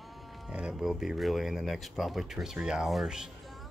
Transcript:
And it will be really in the next probably 2 or 3 hours.